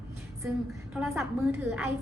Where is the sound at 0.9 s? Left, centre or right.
Centre.